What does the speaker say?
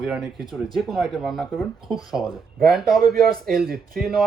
বিরিয়ানি, খিচুড়ি, যে কোনো আইটেম রান্না করবেন খুব সহজে। ব্র্যান্ডটা হবে viewers LG 3 in 1।